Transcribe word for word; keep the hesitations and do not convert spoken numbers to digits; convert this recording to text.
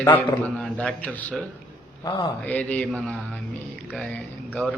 డాక్టర్లు. మన డాక్టర్స్ ఆ, ఏది మన మీ గ- గవర్నమెంట్.